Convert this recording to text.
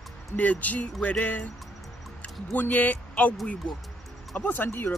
Na-eji were bunye ọgwụ Igbo. Ọ bụ sọ ndị Yoruba.